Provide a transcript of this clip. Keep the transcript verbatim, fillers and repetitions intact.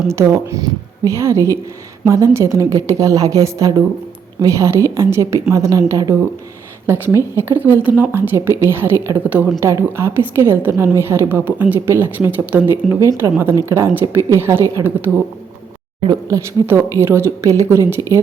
తో విహారీ మదన్ చేతిని గట్టిగా లాగేస్తాడు. విహారీ అని చెప్పి మదన్ అంటాడు. లక్ష్మి, ఎక్కడికి వెళ్తున్నావు అని చెప్పి విహారీ అడుగుతూ ఉంటాడు. ఆఫీస్కే వెళ్తున్నాను విహారీ బాబు అని చెప్పి లక్ష్మి చెప్తుంది. నువ్వేంట్రా మదన్ ఇక్కడ అని చెప్పి విహారీ అడుగుతూ లక్ష్మితో ఈరోజు పెళ్లి గురించి.